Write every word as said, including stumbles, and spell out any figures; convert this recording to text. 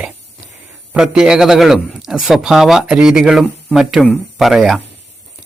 പ്രത്യേകതകളും സ്വഭാവ രീതികളും മറ്റും പറയാം.